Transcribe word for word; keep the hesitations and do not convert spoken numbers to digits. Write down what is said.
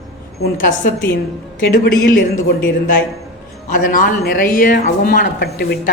உன் கஷ்டத்தின் கெடுபிடியில் இருந்து கொண்டிருந்தாய். அதனால் நிறைய அவமானப்பட்டு விட்டாய்.